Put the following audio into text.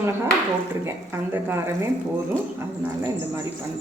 மிளகா போட்டிருக்கேன், அந்த காரமே போதும். அதனால் இந்த மாதிரி பண்ணுறேன்.